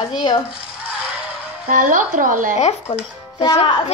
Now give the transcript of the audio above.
Δύο. Καλό τρόλε. Εύκολο. Θα